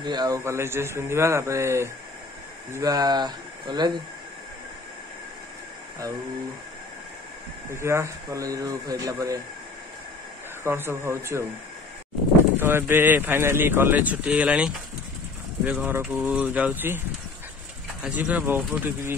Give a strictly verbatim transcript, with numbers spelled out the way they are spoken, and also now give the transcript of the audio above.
ଆଉ college dress ପିନ୍ଧିବା, ତାପରେ ଯିବା କଲେଜ। ଆଉ ଦେଖିବା କଲେଜରୁ ଫେରିଲା ପରେ କଣ ସବୁ ହଉଛି। ଆଉ ତ ଏବେ ଫାଇନାଲି କଲେଜ ଛୁଟି ହେଇଗଲାଣି, ଏବେ ଘରକୁ ଯାଉଛି। ଆଜି ପୁରା ବହୁତ ଡିଗ୍ରୀ।